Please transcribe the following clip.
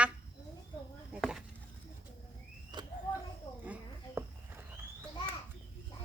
นี่จ้ะ